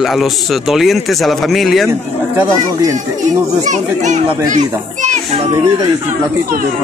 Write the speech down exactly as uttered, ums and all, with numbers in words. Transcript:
A los dolientes, a la familia. A cada doliente, y nos responde con la bebida, con la bebida y su platito de